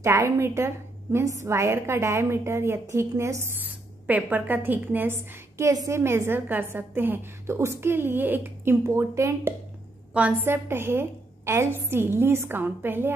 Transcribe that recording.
Diameter means wire का diameter या thickness, paper का थिकनेस कैसे मेजर कर सकते हैं। तो उसके लिए एक इम्पोर्टेंट कॉन्सेप्ट है LC, least count. पहले।